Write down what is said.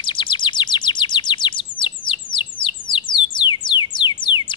(no speech)